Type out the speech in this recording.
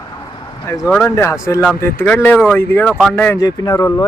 అది చూడండి అసలు అంత ఎత్తుగడ లేదు, ఇది కూడా కొండ అని చెప్పినారు వాళ్ళు.